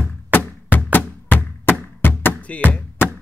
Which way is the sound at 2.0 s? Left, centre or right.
Left.